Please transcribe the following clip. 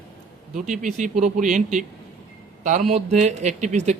দুটি পিসই পুরোপুরি এন্টিক, তার মধ্যে একটি পিস।